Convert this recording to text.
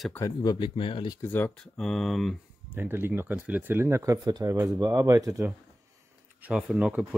Ich habe keinen Überblick mehr, ehrlich gesagt. Dahinter liegen noch ganz viele Zylinderköpfe, teilweise bearbeitete, scharfe Nocke.